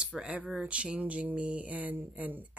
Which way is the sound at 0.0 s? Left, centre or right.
Centre.